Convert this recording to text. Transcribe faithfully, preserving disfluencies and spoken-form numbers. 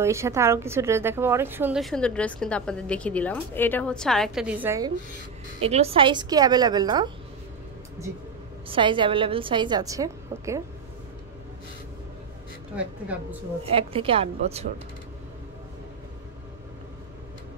এর সাথে আরো কিছু ড্রেস দেখাবো। অনেক সুন্দর সুন্দর ড্রেস কিন্তু আপনাদের দেখিয়ে দিলাম। এটা হচ্ছে আরেকটা ডিজাইন। এগুলো সাইজ কি অ্যাভেলেবেল না? জি, size available size আছে। ওকে, এক থেকে আট বছর। এক থেকে আট বছর।